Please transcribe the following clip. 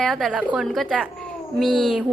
แล้วแต่ละคนก็จะมี